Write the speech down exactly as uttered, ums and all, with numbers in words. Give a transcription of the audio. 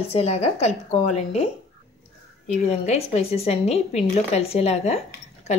కలిసేలాగా కలుపుకోవాలండి. ఈ విధంగా ఈ స్పైసెస్ అన్నీ పిండిలో కలిసేలాగా.